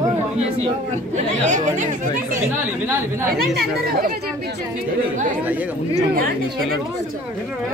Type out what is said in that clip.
వినాలి వినాలి వినాలి.